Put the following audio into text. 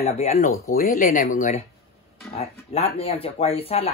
Là vẽ nổi khối hết lên này mọi người này. Đấy, lát nữa em sẽ quay sát lại.